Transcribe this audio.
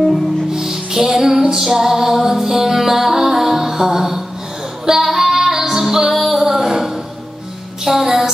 Can the child within my heart rise above? Can I?